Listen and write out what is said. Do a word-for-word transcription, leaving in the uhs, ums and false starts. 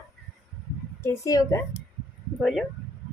कैसे होगा बोलो।